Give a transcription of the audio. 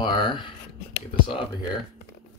Get this off of here.